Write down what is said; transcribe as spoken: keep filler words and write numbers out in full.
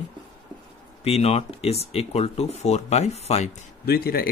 P naught is equal to four by five. दुईतिर।